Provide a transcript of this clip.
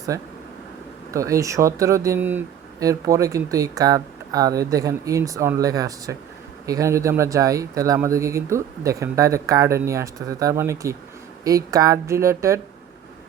তো এই 17 দিন এর পরে কিন্তু এই কার্ড, আর এই দেখেন ইন্স অন লেখা আসছে। এখানে যদি আমরা যাই তাহলে আমাদেরকে কিন্তু দেখেন ডাইরেক্ট কার্ডে নিয়ে আসতেছে। তার মানে কি, এই কার্ড রিলেটেড।